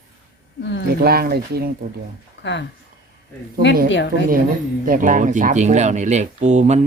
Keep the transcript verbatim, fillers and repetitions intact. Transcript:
อืม เลขล่างได้สี่หนึ่งตัวเดียว ค่ะ เม็ดเดียว พวกนี้เลข โอ้ ล่าง จริง ๆ แล้วนี่เลขปูมัน